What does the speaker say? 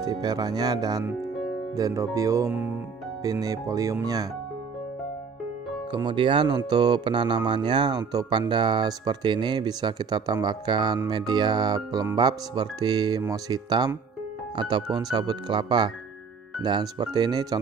ciperanya dan Dendrobium pinifoliumnya. Kemudian untuk penanamannya, untuk panda seperti ini bisa kita tambahkan media pelembab seperti mos hitam ataupun sabut kelapa. Dan seperti ini.